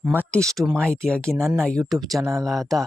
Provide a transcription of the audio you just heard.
ಮತ್ತಿಷ್ಟು ಮಾಹಿತಿಯಾಗಿ ನನ್ನ YouTube channel ಆದ.